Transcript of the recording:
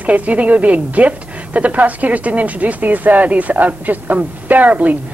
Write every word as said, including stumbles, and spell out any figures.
Case, do you think it would be a gift that the prosecutors didn't introduce these uh, these uh, just unbearably